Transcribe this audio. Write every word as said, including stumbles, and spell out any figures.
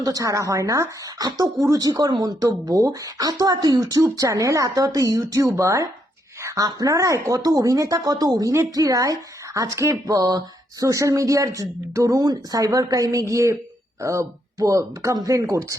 ছাড়া হয় না। এত কুরুচিকর মন্তব্য, এত এত ইউটিউব চ্যানেল, এত এত ইউটিউবার, আপনারাই কত অভিনেতা, কত অভিনেত্রীরাই আজকে সোশ্যাল মিডিয়ার দরুন সাইবার ক্রাইমে গিয়ে কমপ্লেন করছে।